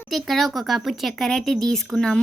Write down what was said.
ఇక్కడ ఒక కప్పు చక్కెర అయితే తీసుకున్నాము.